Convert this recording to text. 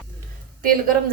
तेल गरम.